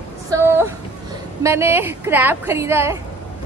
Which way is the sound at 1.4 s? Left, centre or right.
Centre.